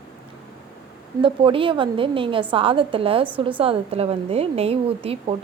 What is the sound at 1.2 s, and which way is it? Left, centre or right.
A woman's voice, centre.